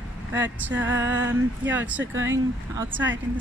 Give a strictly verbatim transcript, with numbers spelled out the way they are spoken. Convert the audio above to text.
But um, yeah, so going outside in the